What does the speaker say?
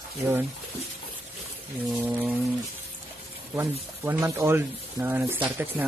Yun. Yung 1 month old na nag-startex na.